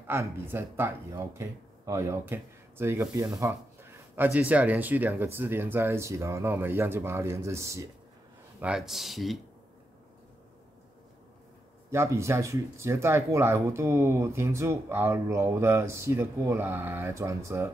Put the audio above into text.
按笔再带也 OK 哦，也 OK，这一个变化。那接下来连续两个字连在一起了，那我们一样就把它连着写，来起，压笔下去，直接带过来，弧度停住啊，柔的细的过来，转折。